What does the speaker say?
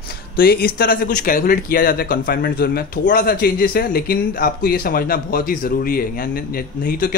तो ये इस तरह से कुछ कैलकुलेट किया जाता है कन्फाइनमेंट जोन में। थोड़ा सा चेंजेस है, लेकिन आपको ये समझना बहुत ही ज़रूरी है, यानी नहीं तो क्या।